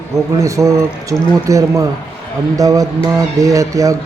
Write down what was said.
1974માં અમદાવાદમાં દેહ ત્યાગ.